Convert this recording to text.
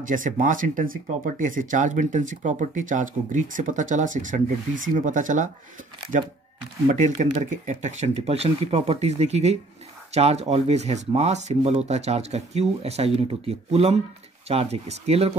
जैसे मास intrinsic property, ऐसे charge भी intrinsic property. Charge को ग्रीक से पता चला, 600 BC में पता चला, जब मटेरियल के अंदर के अट्रैक्शन रिपल्शन की प्रॉपर्टीज देखी गई। Charge always has mass, symbol होता है चार्ज का Q, SI unit होती है कूलम। चार्ज एक स्केलर।